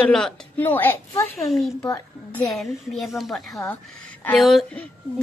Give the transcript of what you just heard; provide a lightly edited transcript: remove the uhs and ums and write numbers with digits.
A lot. No, at first when we bought them, we haven't bought her. They were.